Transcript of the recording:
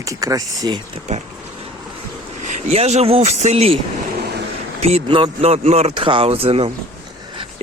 Красі тепер. Я живу в селі під Нордхаузеном.